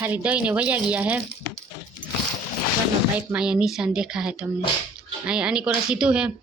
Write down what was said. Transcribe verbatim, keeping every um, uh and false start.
ખાલી દઈને વયા ગયા હે. પાઇપમાં અહીંયા નિશાન દેખાય તમને. અહીંયા આની કોરા સીધું હે.